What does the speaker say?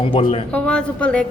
บนเลย เพราะว่าซุปเปอร์เล็ก